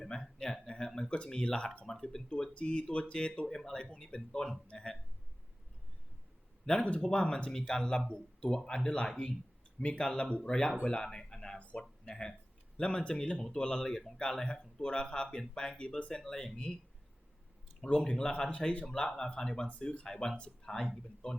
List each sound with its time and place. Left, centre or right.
0.0 s a man's voice: centre
2.5 s speech: left
7.0 s speech: centre
11.6 s a sound: left
12.7 s speech: centre
17.8 s speech: left